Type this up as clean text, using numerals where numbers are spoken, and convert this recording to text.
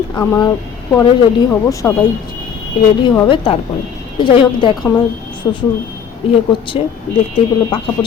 আমার পরে রেডি হব, সবাই রেডি হবে তারপরে। তো যাই হোক, দেখো আমার শ্বশুর ইয়ে করছে, দেখতেই পেলে পাখা।